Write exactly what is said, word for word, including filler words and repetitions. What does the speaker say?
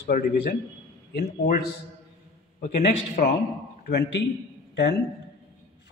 Per division in volts. Okay, next from twenty, ten.